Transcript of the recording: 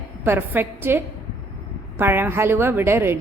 Perfect പഴം ഹലുവ ഇവിടെ ready.